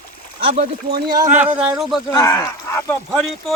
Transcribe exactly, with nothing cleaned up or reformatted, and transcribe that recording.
આ બધું પોણી, આ મારો રાયરો બગડે છે. આ બફરી તો.